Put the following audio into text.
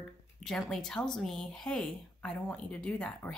Gently tells me, hey, I don't want you to do that. Or